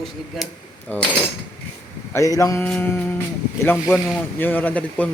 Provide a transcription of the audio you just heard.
Boss Edgar. Oo. Ay ilang buwan yung 100 po.